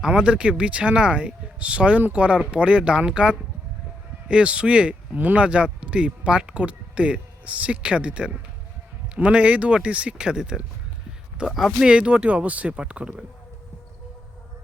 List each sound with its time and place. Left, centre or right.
0.0 s speech: centre
11.9 s speech: centre